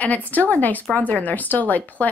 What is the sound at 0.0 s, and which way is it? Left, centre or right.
A woman's voice, left.